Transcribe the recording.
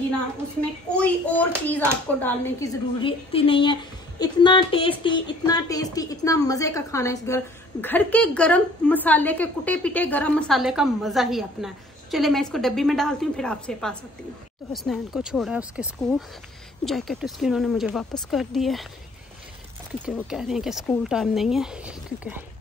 ना उसमें कोई और चीज़ आपको डालने की ज़रूरत ही नहीं है। इतना टेस्टी, इतना टेस्टी, इतना मज़े का खाना इस घर के गरम मसाले के कुटे पिटे गरम मसाले का मज़ा ही अपना है। चलिए मैं इसको डब्बी में डालती हूँ, फिर आपसे पास आती हूँ। तो हसनैन को छोड़ा उसके स्कूल, जैकेट उसकी उन्होंने मुझे वापस कर दी है क्योंकि वो कह रहे हैं कि स्कूल टाइम नहीं है, क्योंकि।